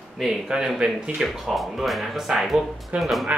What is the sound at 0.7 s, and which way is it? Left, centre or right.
Speech, right.